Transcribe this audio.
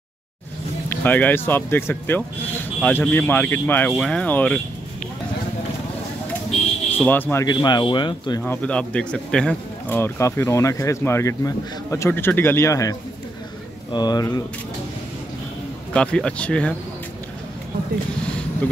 Hi guys, तो आप देख सकते हो आज हम ये मार्केट में आए हुए हैं और सुभाष मार्केट में आए हुए हैं। तो यहाँ पे आप देख सकते हैं और काफ़ी रौनक है इस मार्केट में और छोटी छोटी गलियाँ हैं और काफ़ी अच्छे हैं। तो।